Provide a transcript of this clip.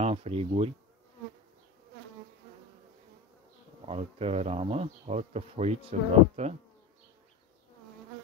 În friguri. O altă ramă, o altă foiță dată.